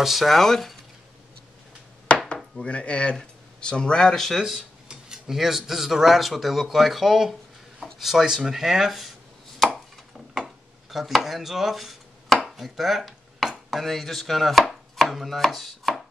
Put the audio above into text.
Our salad, we're going to add some radishes. And this is the radish, what they look like whole. Slice them in half. Cut the ends off like that. And then you're just going to give them a nice